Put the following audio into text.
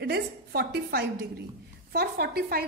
It is 45 degree. For 45